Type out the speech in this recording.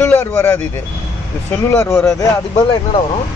Cellular வராது, இது cellular வராது. அதுக்கு பதிலாக என்னடா வரும்?